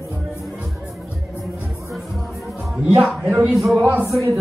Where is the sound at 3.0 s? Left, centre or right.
Centre.